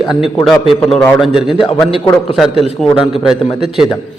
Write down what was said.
అన్ని కూడా పేపర్లో రావడం జరిగింది. అవన్నీ కూడా ఒక్కసారి తెలుసుకోవడానికి ప్రయత్నం అయితే చేద్దాం.